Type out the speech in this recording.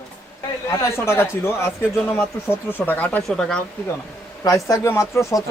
2800 টাকা ছিল, আজকের জন্য মাত্র 1700 টাকা, 2800 টাকা, ঠিক আছে, প্রাইস থাকবে মাত্র 17।